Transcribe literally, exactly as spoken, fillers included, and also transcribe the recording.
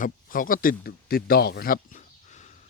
ครับเขาก็ติดติดดอกนะครับ